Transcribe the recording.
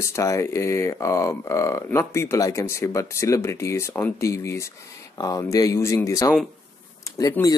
Not people I can say, but celebrities on TVs, they are using this. Now let me